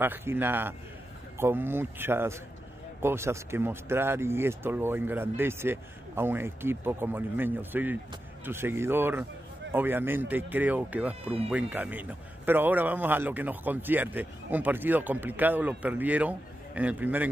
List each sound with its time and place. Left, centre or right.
0.0 s a man's voice: centre
11.2 s speech: right
11.5 s a man's voice: centre